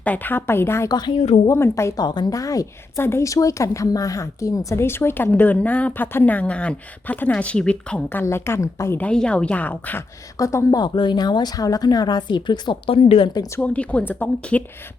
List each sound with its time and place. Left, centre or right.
0.0 s a woman's voice: left
0.9 s a woman's voice: left
1.5 s a woman's voice: left
2.0 s a woman's voice: left; by 8.0 s centre
8.1 s a woman's voice: left
9.0 s a woman's voice: centre
10.3 s a woman's voice: left
10.8 s a woman's voice: left
13.6 s a woman's voice: centre